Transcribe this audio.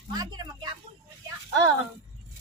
Magi na magyapon. Oh.